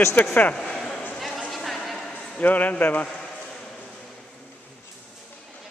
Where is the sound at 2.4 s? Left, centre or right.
Left.